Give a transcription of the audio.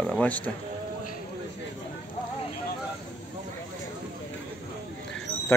Бачите?